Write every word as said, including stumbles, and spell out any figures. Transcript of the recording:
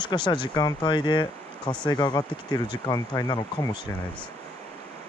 しかしたら時間帯で活性が上がってきている時間帯なのかもしれないです。